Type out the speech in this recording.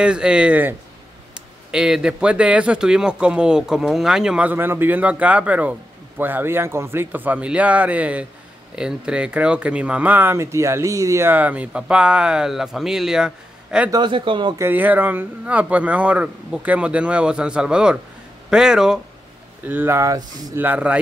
Después de eso estuvimos como un año más o menos viviendo acá, pero pues habían conflictos familiares entre, creo que mi mamá, mi tía Lidia, mi papá, la familia. Entonces como que dijeron, no, pues mejor busquemos de nuevo San Salvador. Pero la raíz